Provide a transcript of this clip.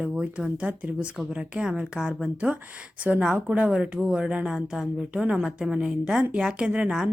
ಹೋಯ್ತು ಅಂತ ತಿರುಗಿಸ್ಕೊಬರೋಕ್ಕೆ. ಆಮೇಲೆ ಕಾರ್ ಬಂತು. ಸೊ ನಾವು ಕೂಡ ಹೊರಟ್ವು, ಹೊರಡೋಣ ಅಂತ ಅಂದ್ಬಿಟ್ಟು ನಮ್ಮ ಅತ್ತೆ ಮನೆಯಿಂದ. ಯಾಕೆಂದರೆ ನಾನು.